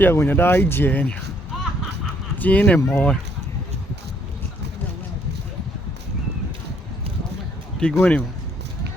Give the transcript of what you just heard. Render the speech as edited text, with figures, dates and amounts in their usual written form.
ရကုန်ညာတအားကြီးကျဲနေကျင်းနေမောဒီကွင်းနေမှာ။